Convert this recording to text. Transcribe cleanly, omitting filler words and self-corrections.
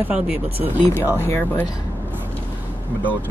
If I'll be able to leave y'all here, but